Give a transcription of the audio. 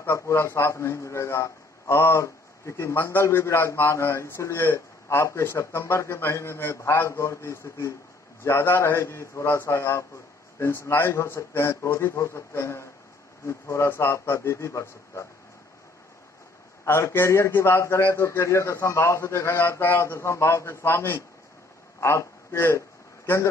आपका पूरा साथ नहीं मिलेगा और क्योंकि मंगल भी विराजमान है, इसलिए आपके सितंबर के महीने में भाग दौड़ की स्थिति ज़्यादा रहेगी। थोड़ा सा आप टेंशनाइज हो सकते हैं, क्रोधित हो सकते हैं, थोड़ा सा आपका बीपी बढ़ सकता है। अगर कैरियर की बात करें तो कैरियर दसम भाव से देखा जाता है और दसम भाव के स्वामी आपके केंद्र।